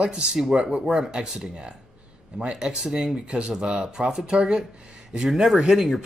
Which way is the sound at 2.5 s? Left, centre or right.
Centre.